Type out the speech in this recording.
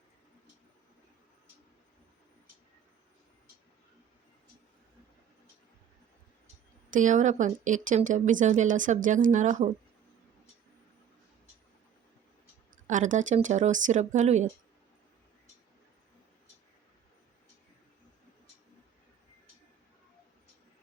तर यावर आपण 1 चमचा भिजवलेला सब्जा घालणार आहोत. अर्धा चमचा रोज सिरप घालूयात.